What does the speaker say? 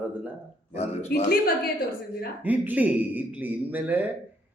ಅದನ್ನ. ಇಡ್ಲಿ ಬಗ್ಗೆ ತೋರಿಸಿದ್ದೀರಾ? ಇಡ್ಲಿ ಇಡ್ಲಿ ಇನ್ಮೇಲೆ.